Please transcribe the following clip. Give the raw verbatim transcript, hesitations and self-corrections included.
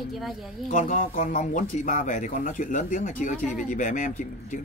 Chị ba về với em. Con có con mong muốn chị ba về thì con nói chuyện lớn tiếng là chị ơi chị về chị về với em, chị, chị.